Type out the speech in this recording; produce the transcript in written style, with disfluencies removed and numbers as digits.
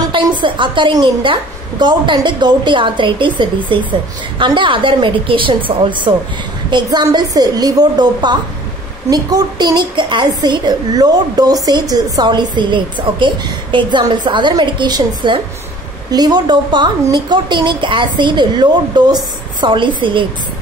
Sometimes occurring in the gout and gouty arthritis disease and other medications also. Examples: levodopa, nicotinic acid, low dosage salicylates. Okay, examples, other medications: levodopa, nicotinic acid, low dose salicylates.